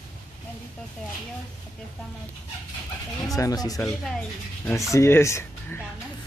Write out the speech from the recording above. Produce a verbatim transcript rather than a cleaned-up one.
Bendito sea Dios, aquí estamos. Seguimos sanos y salvos. Así es. Ganas.